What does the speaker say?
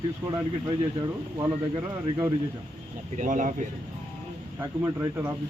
తీసుకోవడానికి ట్రై చేశాడు. వాళ్ళ దగ్గర రికవరీ చేశాం. వాళ్ళ office, document writer office.